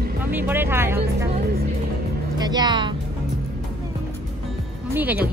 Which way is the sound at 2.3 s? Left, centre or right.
Centre.